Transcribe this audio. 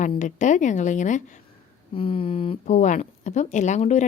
കണ്ടിട്ട് ഞങ്ങളിങ്ങനെ പോവാണ്. അപ്പം എല്ലാം കൊണ്ടും ഒരു